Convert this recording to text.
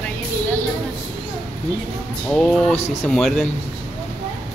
Oh, sí se muerden.